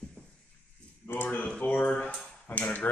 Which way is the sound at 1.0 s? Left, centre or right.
Left.